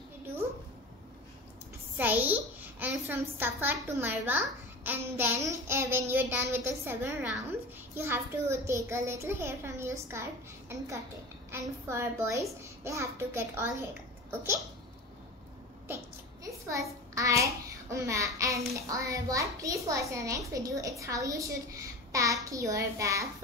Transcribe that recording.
To do Sa'i and from Safa to Marwa, and then when you're done with the 7 rounds, you have to take a little hair from your scarf and cut it. And for boys, they have to get all haircuts. Okay? Thank you. This was our Umrah, and please watch the next video. It's how you should pack your bag.